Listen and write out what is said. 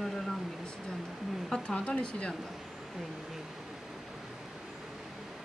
رنگ نہیں سی جاندا، ہتھاں توں نہیں سی جاندا۔ ہاں جی۔